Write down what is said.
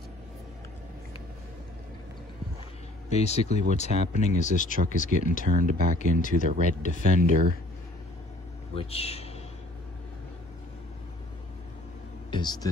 Basically what's happening is this truck is getting turned back into the red Defender, which is